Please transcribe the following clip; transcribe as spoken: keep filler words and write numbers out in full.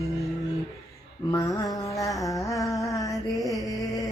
માળા રે.